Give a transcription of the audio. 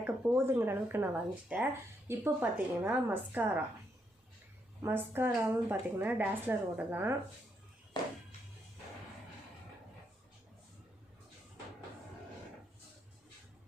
எனக்கு போதுங்கிற அளவுக்கு நான் வரைஞ்சிட்டேன். இப்போ பார்த்தீங்கன்னா மஸ்காராவும் பார்த்தீங்கன்னா டேஸ்லரோட தான்.